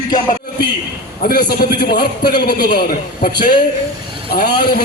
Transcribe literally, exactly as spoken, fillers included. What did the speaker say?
പറ്റി അതിനെ സംബന്ധിച്ച് വാർത്തകൾ വന്നതാണ്. പക്ഷേ ആറ്.